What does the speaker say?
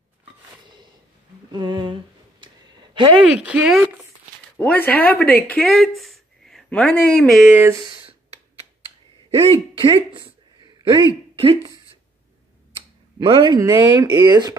Hey kids, what's happening, kids? My name is... Hey kids, hey kids. My name is